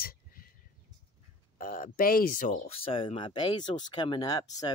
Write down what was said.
basil. So my basil's coming up. So